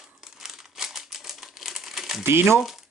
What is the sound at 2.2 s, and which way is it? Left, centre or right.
Speech, right.